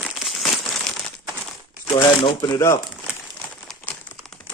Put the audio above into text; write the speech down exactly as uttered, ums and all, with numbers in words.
Let's go ahead and open it up.